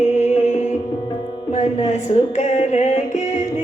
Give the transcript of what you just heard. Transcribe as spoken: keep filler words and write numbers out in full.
ಮನಸ್ಸು ಕರಗಿದೆ.